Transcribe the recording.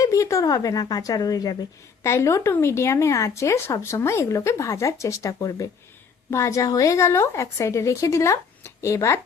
ভিতর হবে না, কাঁচা রয়ে যাবে। তাই লো টু মিডিয়ামে আঁচে সবসময় এগুলোকে ভাজার চেষ্টা করবে। ভাজা হয়ে গেল, এক সাইডে রেখে দিলাম। এবার